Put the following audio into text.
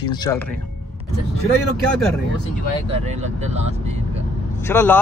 चल रहे हैं। शिरा, ये लोग क्या कर रहे हैं? इंजॉय कर रहे हैं, लगता है लास्ट डे का। शिरा।